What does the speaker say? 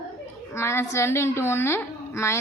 Minus 2 into 1.